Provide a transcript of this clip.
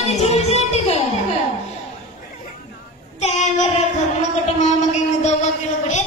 චූටි ටික. දෑවර කරනකොට මාමගෙන් උදව්වක් එනකොට.